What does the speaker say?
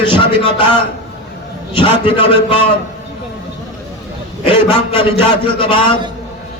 স্বাধীনতা 7ই নভেম্বর এই বাঙালি জাতীয়তাবাদ।